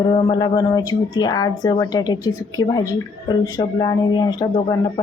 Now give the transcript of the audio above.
तर मला बनवायची होती आज बटाट्याची सुकी भाजी. ऋषभला आणि रियांशला दोघांना पण.